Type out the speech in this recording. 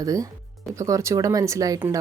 ഇപ്പോൾ കുറച്ചുകൂടെ മനസ്സിലായിട്ടുണ്ടാവും.